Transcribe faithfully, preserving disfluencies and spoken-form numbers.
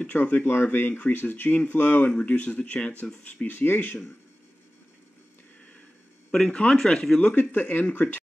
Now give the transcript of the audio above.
Trophic larvae increases gene flow and reduces the chance of speciation. But in contrast, if you look at the end Cretaceous